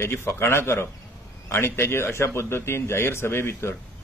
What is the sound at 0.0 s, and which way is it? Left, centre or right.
A man's voice, left.